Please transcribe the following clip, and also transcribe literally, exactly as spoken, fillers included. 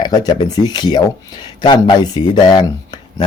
ก็จะเป็นสีเขียว ก้านใบสีแดง